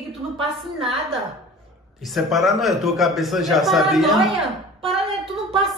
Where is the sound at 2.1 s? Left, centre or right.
Centre.